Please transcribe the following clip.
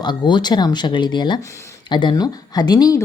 ಅಗೋಚರ ಅಂಶಗಳಿದೆಯಲ್ಲ, ಅದನ್ನು 15.